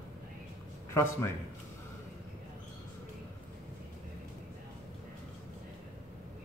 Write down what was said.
Trust me.